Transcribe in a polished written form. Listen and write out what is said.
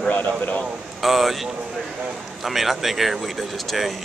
Brought up at all? I mean, I think every week they just tell you.